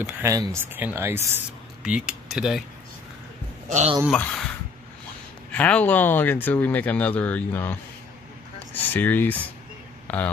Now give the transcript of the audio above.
Depends. Can I speak today? How long until we make another, you know, series? I don't.